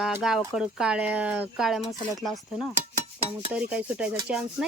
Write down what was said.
गावाकडं काळ्या काळ्या मसाल्यातला असतो ना, त्यामुळे तरी काही सुटायचा चान्स नाही.